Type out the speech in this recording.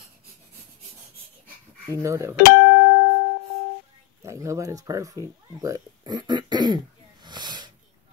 You know that person. Like, nobody's perfect, but.